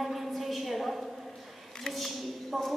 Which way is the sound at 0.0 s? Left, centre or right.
Centre.